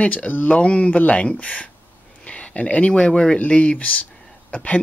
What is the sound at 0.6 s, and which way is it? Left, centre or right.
Speech, left.